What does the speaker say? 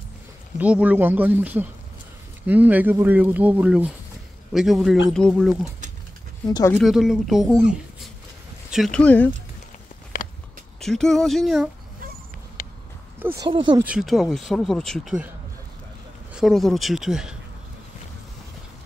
누워보려고 안 가니 벌써. 애교 부리려고 누워보려고, 애교 부리려고 누워보려고. 자기도 해달라고. 도공이 질투해. 질투의 화신이야. 또 서로서로 질투하고 있어. 서로서로 질투해. 서로서로 질투해.